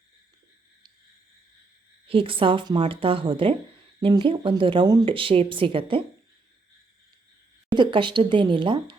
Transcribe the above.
ಹೀಗೆ ಸಾಫ್ ಮಾಡ್ತಾ ಹೋದರೆ ನಿಮಗೆ ಒಂದು ರೌಂಡ್ ಶೇಪ್ ಸಿಗತ್ತೆ. ಇದು ಕಷ್ಟದ್ದೇನಿಲ್ಲ.